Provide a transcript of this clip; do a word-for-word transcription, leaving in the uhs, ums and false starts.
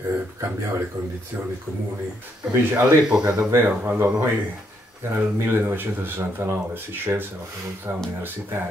Eh, cambiava le condizioni comuni. Capisci? All'epoca davvero, quando noi, era il millenovecentosessantanove, si scelse la facoltà universitaria.